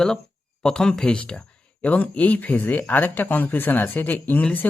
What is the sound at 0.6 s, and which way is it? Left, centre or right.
Speech, centre.